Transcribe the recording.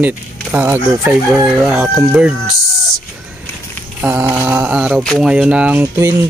Go Fiber Converge. Araw po ngayon ng